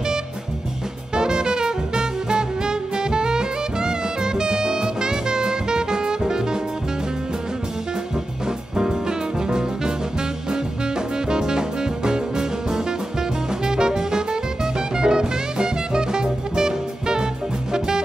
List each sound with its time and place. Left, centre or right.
1.1 s music: right
8.7 s music: right
11.2 s music: right